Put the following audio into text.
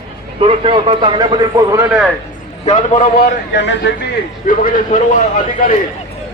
सुरक्षा व्यवस्था चांगल्या पद्धतीने पोहोचवलेली आहे. त्याचबरोबर MSCB विभागाचे सर्व अधिकारी.